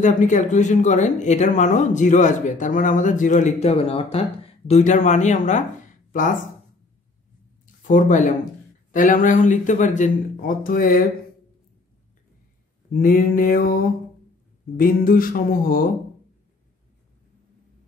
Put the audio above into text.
আপনি ক্যালকুলেশন করেন এটার মানও 0 আসবে, তার মানে আমাদের 0 লিখতে হবে না, অর্থাৎ দুইটার মানই আমরা +4 পাইলাম। তাহলে আমরা এখন লিখতে পারি যে অতএব নির্ণেয় বিন্দুসমূহ।